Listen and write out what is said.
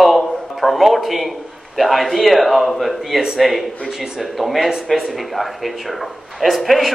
Promoting the idea of a DSA, which is a domain-specific architecture, especially.